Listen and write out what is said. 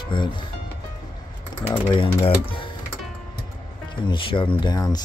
But probably end up trying to shove them down.